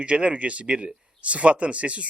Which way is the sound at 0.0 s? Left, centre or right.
Right.